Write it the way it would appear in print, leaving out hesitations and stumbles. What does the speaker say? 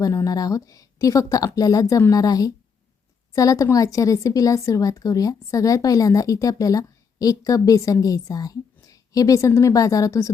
बनवणार आहोत, ती फक्त आपल्याला जमणार आहे. चला तर मग आजच्या रेसिपीला सुरुवात करूया. सगळ्यात पहिल्यांदा इथे आपल्याला 1 कप बेसन घ्यायचं आहे. हे बेसन तुम्ही बाजारातून.